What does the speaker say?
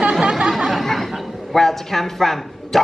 Where'd you come from?